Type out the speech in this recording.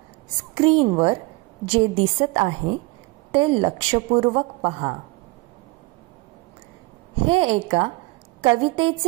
स्क्रीनवर जे दिसत आहे ते लक्षपूर्वक पहा. हे एका कवितेचे.